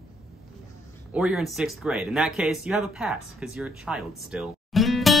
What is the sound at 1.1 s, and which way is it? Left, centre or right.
Speech, centre.